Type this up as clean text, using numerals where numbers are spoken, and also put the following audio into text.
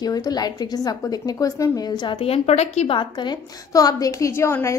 की हुई तो लाइट फ्रेग्रेंस आपको देखने को इसमें मिल जाती है। एंड प्रोडक्ट की बात करें तो आप देख लीजिए ऑनलाइन।